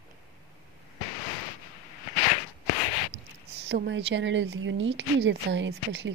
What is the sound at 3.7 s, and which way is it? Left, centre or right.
Speech, right.